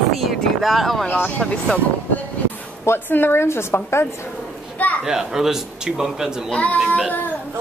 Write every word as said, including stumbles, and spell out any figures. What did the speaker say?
See you do that. Oh my gosh, that'd be so cool. What's in the rooms? Just bunk beds? Yeah, or there's two bunk beds and one big bed.